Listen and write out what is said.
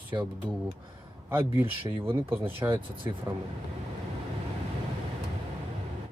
Обдуву, а більше, і вони позначаються цифрами.